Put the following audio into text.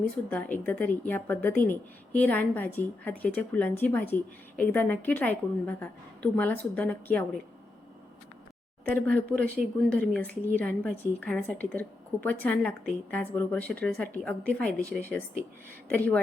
सुद्धा एकदा तरी या पद्धतीने ही रानभाजी, हादग्याच्या फुलांची भाजी एकदा नक्की ट्राय करून बघा, तुम्हाला सुद्धा नक्की आवडेल. तर भरपूर अशी गुणधर्मी असलेली ही रानभाजी खाण्यासाठी तर खूपच छान लागते, त्याचबरोबर शरीरासाठी अगदी फायदेशीर अशी असते. तर हिवाळ्यात.